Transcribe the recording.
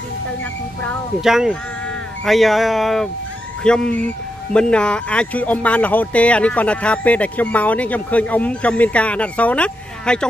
ទៅណាខ្ញុំប្រុស អញ្ចឹងហើយខ្ញុំមិនអាចជួយអ៊ំបានរហូតទេអានេះគាត់ថាពេលដែលខ្ញុំមកនេះខ្ញុំឃើញអ៊ំខ្ញុំមានការអាណិតអាសូរណាហើយចុង។